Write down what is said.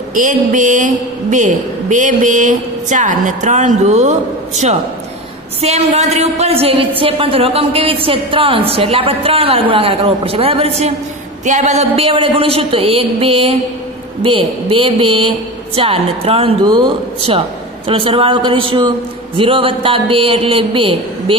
1 2 2 2 2 4 ને 3 2 6. સેમ ગણતરી ઉપર જેવી જ છે, પણ રકમ કેવી છે? 3 છે, એટલે આપણે 3 વાર ગુણાકાર કરવો પડશે, બરાબર છે? ત્યારબાદ 2 વડે ગુણીશું તો 1 2 2 2 2 4 ને 3 2 6. ચલો સરવાળો કરીશું. 0 વત્તા 2 એટલે 2, 2.